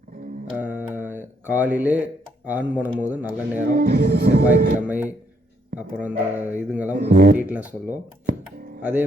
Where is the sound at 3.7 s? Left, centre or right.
Right.